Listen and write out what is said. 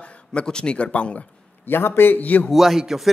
मैं कुछ नहीं कर पाऊंगा। यहां पे ये हुआ ही क्यों? फिर।